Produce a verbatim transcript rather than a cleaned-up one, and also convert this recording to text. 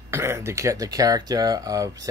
the, the character of